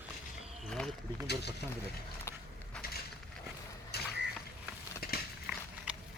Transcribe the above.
ഇതിനകത്ത് പിടിക്കുമ്പോൾ ഒരു പ്രശ്നം.